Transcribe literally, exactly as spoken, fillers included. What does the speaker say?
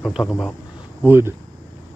I'm talking about wood.